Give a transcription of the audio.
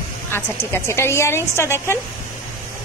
আচ্ছা ঠিক আছে, এটার ইয়াররিংসটা দেখেন।